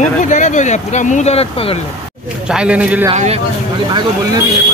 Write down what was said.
मुंह दर्द हो जाए, पूरा मुंह दर्द पकड़ ले। चाय लेने के लिए आ गए, अरे भाई को बोलने भी नहीं।